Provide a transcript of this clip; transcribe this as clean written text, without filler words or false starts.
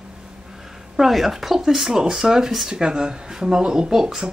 Right, I've put this little surface together for my little books. I've